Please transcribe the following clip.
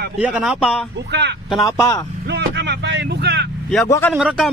Iya, kenapa? Buka. Kenapa? Lu ngerekam apain? Buka. Ya gua kan ngerekam.